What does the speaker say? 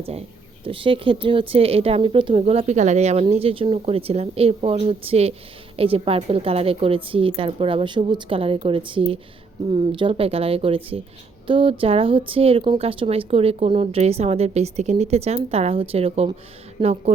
যায়। তো সেক্ষেত্রে হচ্ছে এটা আমি প্রথমে গোলাপি কালারে আমার নিজের জন্য করেছিলাম, এরপর হচ্ছে এই যে পার্পল কালারে করেছি, তারপর আবার সবুজ কালারে করেছি, জলপাই কালারে করেছি। তো যারা হচ্ছে এরকম কাস্টমাইজ করে কোনো ড্রেস আমাদের পেজ থেকে নিতে চান, তারা হচ্ছে এরকম নক।